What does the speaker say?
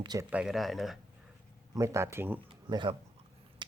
M7 ไปก็ได้นะ ไม่ตัดทิ้งนะครับ